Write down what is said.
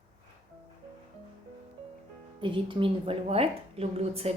Від Mean Velvet люблю цей.